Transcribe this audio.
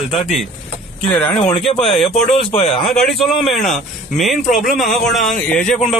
घालता ती कितें रे. आनी होणके पळय, हे पडोल्स पळय, हांगा गाडी चलोवंक मेळना. मेन प्रॉब्लम हांगा कोणाक हे जे कोण.